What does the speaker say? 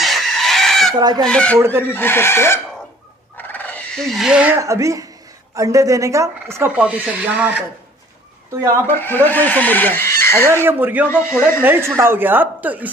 इस तरह के अंडे फोड़ कर भी पी सकते हैं। तो ये है अभी अंडे देने का इसका पार्टीशन यहाँ पर। तो यहाँ पर खुड़क हुई सो मुर्गियाँ, अगर ये मुर्गियों को खुड़क नहीं छुटाओगे आप तो।